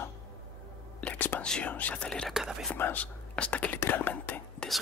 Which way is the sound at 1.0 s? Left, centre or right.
Left.